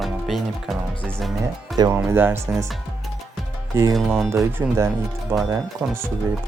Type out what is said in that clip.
Beğenip kanalımızı izlemeye devam edersiniz. Yayınlandığı günden itibaren konusu ve